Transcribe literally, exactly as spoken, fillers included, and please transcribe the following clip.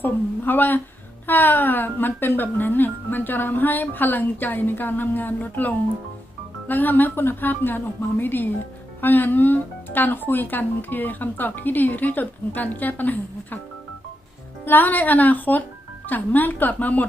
คม เพราะว่าถ้ามันเป็นแบบนั้นเนี่ยมันจะทำให้พลังใจในการทำงานลดลง และทำให้คุณภาพงานออกมาไม่ดี เพราะงั้นการคุยกันคือคำตอบที่ดีที่สุดของการแก้ปัญหาค่ะ แล้วในอนาคตสามารถกลับมาหมด